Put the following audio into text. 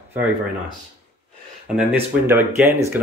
Very, very nice. And then this window again is going